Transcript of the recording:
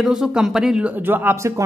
दोस्तों कंपनी जो आपसे।